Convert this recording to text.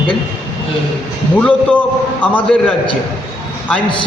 মূলত আমাদের রাজ্যে আইন।